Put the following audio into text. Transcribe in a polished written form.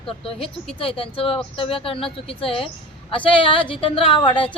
करतो, हे चुकीचं आहे. त्यांचं वक्तव्य करणं चुकीचं आहे. अशा या जितेंद्र आव्हाडाच्या.